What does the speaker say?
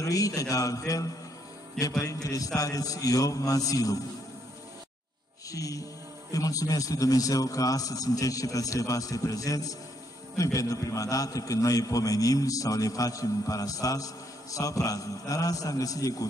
Dăruită de altfel de Părintele Stareț Iov Mazilu. Și îi mulțumesc lui Dumnezeu că astăzi sunteți și fratele voastre prezenți, nu pentru prima dată când noi pomenim sau le facem parastas sau praznic, dar asta am găsit de